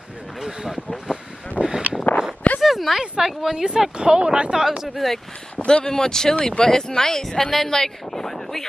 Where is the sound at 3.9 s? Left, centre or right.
Right.